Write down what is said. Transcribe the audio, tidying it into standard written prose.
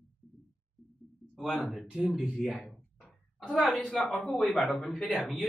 110 degree आयो। अथवा हामी यसलाई अर्को वेबाट पनि फेरि हामी यो।